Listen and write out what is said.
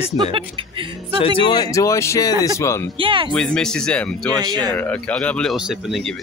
Isn't it? So do I share this one? Yes. With Mrs. M? Do I share it? Okay, I'll have a little sip and then give it.